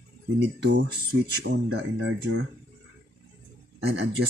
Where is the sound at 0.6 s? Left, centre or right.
Right.